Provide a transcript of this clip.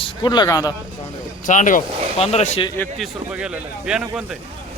कुठला कांदा? चांडगाव. 1531 रुपये गेलेला आहे. बियाणं कोणतं आहे?